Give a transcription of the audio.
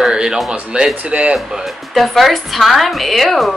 It almost led to that, but... The first time? Ew.